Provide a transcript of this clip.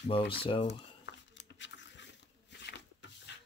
Moso.